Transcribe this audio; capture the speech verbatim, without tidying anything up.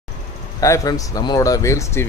Hi friends, நம்மளோட Wales TV.